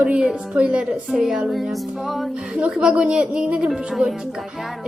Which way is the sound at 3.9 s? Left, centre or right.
Centre.